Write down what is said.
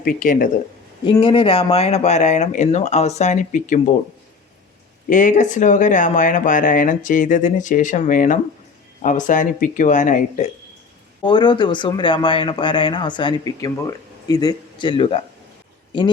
പ്പിക്കേണ്ടത്. ഇങ്ങനെ രാമായണ പാരായണം എന്നും അവസാനിപ്പിക്കുമ്പോൾ ഏകശ്ലോക രാമായണ പാരായണം ചെയ്തതിന് ശേഷം വേണം അവസാനിപ്പിക്കുവാനായിട്ട്. ഓരോ ദിവസവും രാമായണ പാരായണം അവസാനിപ്പിക്കുമ്പോൾ ഇത് ചെല്ലുക. ഇനി.